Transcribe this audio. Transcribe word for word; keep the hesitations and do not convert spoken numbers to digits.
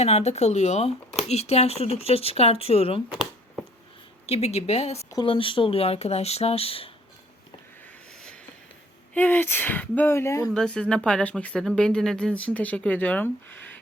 Kenarda kalıyor. İhtiyaç duydukça çıkartıyorum. Gibi gibi kullanışlı oluyor arkadaşlar. Evet, böyle. Bunu da sizinle paylaşmak istedim. Beni dinlediğiniz için teşekkür ediyorum.